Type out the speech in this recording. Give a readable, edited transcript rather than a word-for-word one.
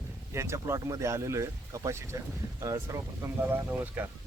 यांच्या प्लॉटमध्ये आलेलो आहे कपाशीच्या. सर्वप्रथम दादा नमस्कार.